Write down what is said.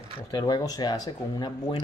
Usted luego se hace con una buena